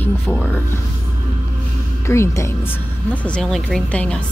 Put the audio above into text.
For green things. And this is the only green thing I